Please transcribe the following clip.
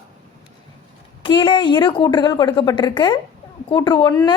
கீழே இரு கூற்றுகள் கொடுக்கப்பட்டிருக்கு. கூற்று 1.